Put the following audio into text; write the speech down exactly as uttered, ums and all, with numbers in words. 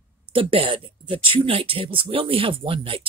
The bed, the two night tables. We only have one night